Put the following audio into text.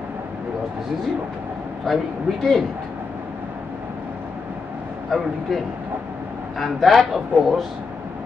Because this is 0. So I will retain it. I will retain it. And that, of course,